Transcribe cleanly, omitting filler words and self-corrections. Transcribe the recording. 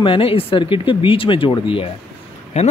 मैंने इस सर्किट के बीच में जोड़ दिया है, है ना।